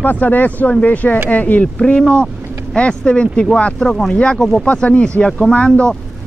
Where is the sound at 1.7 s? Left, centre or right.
Centre.